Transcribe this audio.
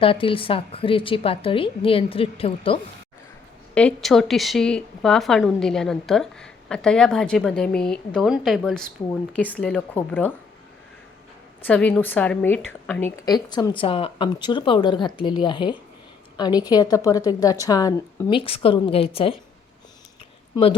रक्तातील साखरेची पातळी नियंत्रित ठेवतो. एक छोटीशी वाफ आणून दिल्यानंतर आता या भाजीमध्ये मी 2 टेबलस्पून किसलेलं खोबरं, चवीनुसार मीठ आणि 1 चमचा आमचूर पावडर घातलेली आहे. आणि हे आता परत एकदा छान मिक्स करून घ्यायचं आहे.